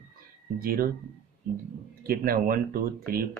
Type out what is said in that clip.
0 कितना 1 2 3।